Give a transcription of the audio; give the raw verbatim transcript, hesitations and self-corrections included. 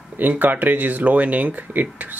Ink cartridge is low in ink, it